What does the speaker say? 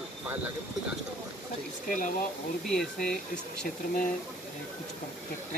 File लाके पूरी जांच करूँगा। सर, इसके अलावा और भी ऐसे इस क्षेत्र में कुछ फैक्ट्रियाँ।